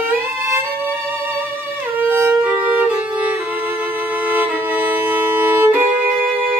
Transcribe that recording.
(no speech)